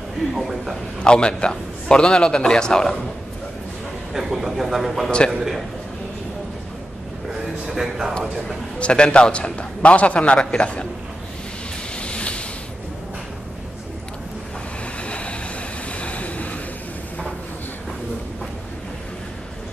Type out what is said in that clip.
Aumenta. Aumenta. ¿Por dónde lo tendrías ahora? En puntuación también, ¿cuánto lo tendría? 70, 80. 70, 80. Vamos a hacer una respiración.